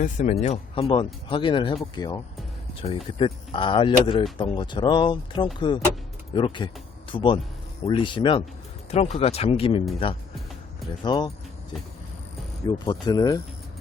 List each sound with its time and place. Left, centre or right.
0.0 s speech: left
12.6 s speech: centre